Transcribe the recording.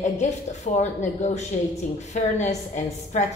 A gift for negotiating fairness and strategy.